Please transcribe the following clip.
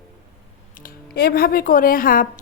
এভাবে করে হাফ।